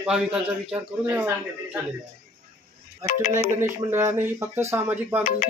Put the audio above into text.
भाविकांचा विचार करून हे केलेला आहे. अष्टविनायक गणेश मंडळाने ही फक्त सामाजिक बांधिलकी.